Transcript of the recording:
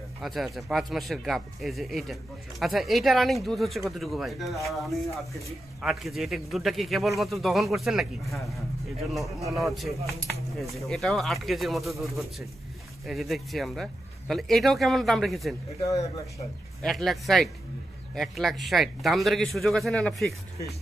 আচ্ছা আচ্ছা, 5 মাসের গাব। এই যে এইটা। আচ্ছা, এইটা রানিং দুধ হচ্ছে কতটুকু ভাই? এটা আমি 8 কেজি। 8 কেজি। এটা দুধটা কি কেবলমাত্র দহন করছেন নাকি? হ্যাঁ হ্যাঁ। এই জন্য মনে হচ্ছে। এই যে এটাও 8 কেজির মতো দুধ হচ্ছে, এই যে দেখছি আমরা। তাহলে এটাও কেমন দাম রেখেছেন? এটাও 1,60,000। 1,60,000, 1,60,000। দাম দরে কি সুযোগ আছে না ফিক্সড?